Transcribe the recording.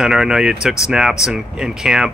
Center. I know you took snaps in camp.